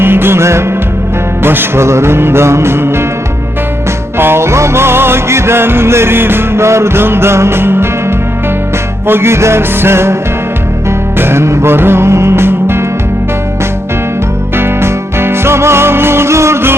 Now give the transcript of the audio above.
Hep başkalarından. Ağlama gidenlerin ardından. O giderse ben varım. Zaman durdu.